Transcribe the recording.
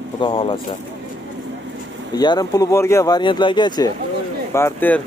Xudo xolasa. Yarim puli borga variantlargachi? Barter.